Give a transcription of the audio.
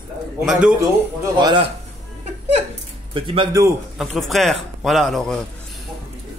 Au McDo. De Rome. Voilà. Petit McDo, entre frères. Voilà, alors.